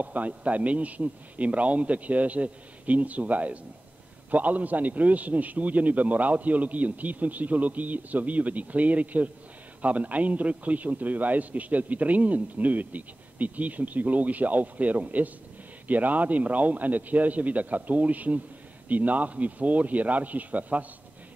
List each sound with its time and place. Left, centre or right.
0.0 s a man's voice: right